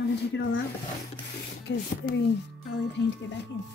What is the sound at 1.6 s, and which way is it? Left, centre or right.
A woman's voice, left.